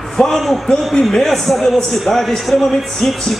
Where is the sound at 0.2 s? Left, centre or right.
Centre.